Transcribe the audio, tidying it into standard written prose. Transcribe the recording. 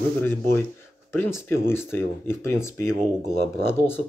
Выиграть бой. В принципе, выстоял. И, в принципе, его угол обрадовался.